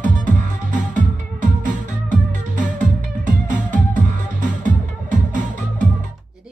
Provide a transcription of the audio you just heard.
Jadi.